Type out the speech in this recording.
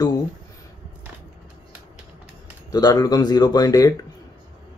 2, तो that will become 0.8.